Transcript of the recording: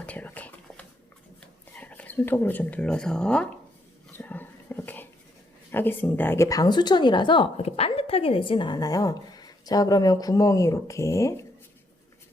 이렇게. 자, 이렇게 손톱으로 좀 눌러서 이렇게 하겠습니다. 이게 방수천이라서 이렇게 반듯하게 되진 않아요. 자, 그러면 구멍이 이렇게.